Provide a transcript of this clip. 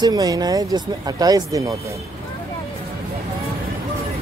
महीना है जिसमें 28 दिन होते हैं।